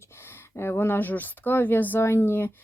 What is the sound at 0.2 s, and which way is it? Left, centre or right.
Speech, left.